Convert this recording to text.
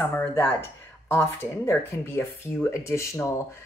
Summer that often there can be a few additional